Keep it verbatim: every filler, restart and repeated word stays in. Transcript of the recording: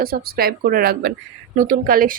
Subscribe করে রাখবেন নতুন কালেকশন।